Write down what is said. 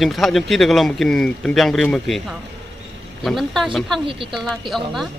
Jingbthah jong ki da ka long ba kin pynbiang briew ma ki. Ha. Mynta shiphang hi ki kylla ki ong ba.